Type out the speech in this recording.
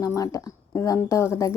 అన్నమాట. ఇదంతా ఒక దగ్గర.